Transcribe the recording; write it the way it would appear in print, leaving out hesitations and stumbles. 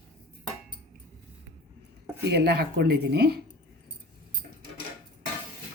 ಈಗೆಲ್ಲ ಹಾಕ್ಕೊಂಡಿದ್ದೀನಿ.